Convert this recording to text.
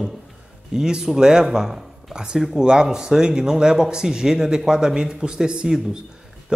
E isso leva a circular no sangue, não leva oxigênio adequadamente para os tecidos.